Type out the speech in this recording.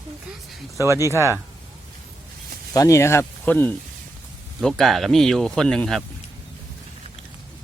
สวัสดีค่ะ ตอนนี้นะครับ คน โลกาก็มีอยู่คนหนึ่งครับ